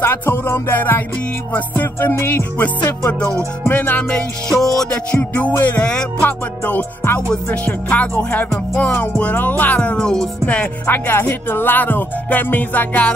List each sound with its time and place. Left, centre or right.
0.0 s music: left
3.1 s music: left
4.5 s music: centre
4.9 s music: left
7.2 s music: centre
10.4 s music: left
11.1 s music: left